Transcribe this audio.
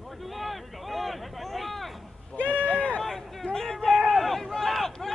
Yeah! Get it down!